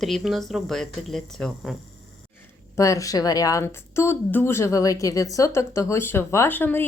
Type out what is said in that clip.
Потрібно зробити для цього? Перший варіант. Тут дуже великий відсоток того, що ваша мрія.